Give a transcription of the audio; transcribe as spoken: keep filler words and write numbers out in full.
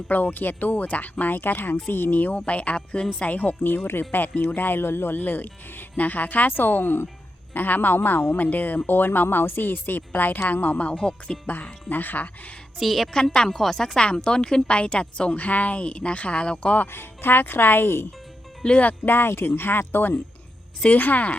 โปรเคลียร์ตู้จ้ะไม้กระถาง สี่ นิ้วไป up ขึ้นไซส์ หก นิ้วหรือ แปด นิ้วได้ล้นๆเลยนะคะ ค่าส่งนะคะเหมาเหมาเหมือนเดิมโอนเหมาเหมาสี่สิบ ปลายทางเหมาเหมาหกสิบ บาทนะคะ ซี เอฟ ขั้นต่ำขอสัก สาม ต้นขึ้นไปจัดส่งให้นะคะ แล้วก็ถ้าใคร เลือกได้ถึง ห้า ต้น ซื้อ ห้า